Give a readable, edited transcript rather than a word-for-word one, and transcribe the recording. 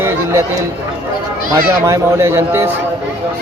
जिल्ह्यातील माझ्या मायमावल्या जनतेस.